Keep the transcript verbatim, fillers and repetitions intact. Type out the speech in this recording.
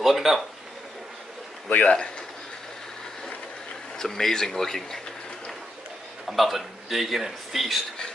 Let me know. Look at that. It's amazing looking. I'm about to dig in and feast.